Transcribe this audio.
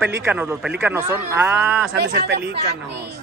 Pelícanos, los pelícanos son... Ah, han de ser pelícanos.